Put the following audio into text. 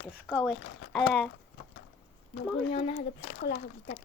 Do szkoły, ale bo ogólnie ona do przedszkola chodzi tak.